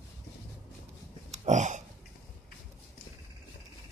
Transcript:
Oh.